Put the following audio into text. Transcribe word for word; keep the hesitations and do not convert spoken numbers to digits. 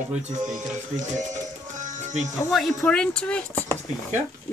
Bluetooth speaker, the speaker, the speaker. Oh, what you put into it? The speaker.